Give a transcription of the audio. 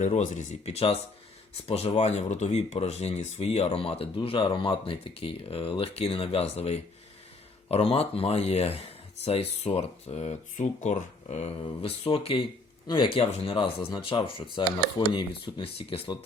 Розрізі. Під час споживання в ротовій порожнині свої аромати. Дуже ароматний такий легкий, ненав'язливий аромат має цей сорт. Цукор високий. Ну, як я вже не раз зазначав, що це на фоні відсутності кислоти.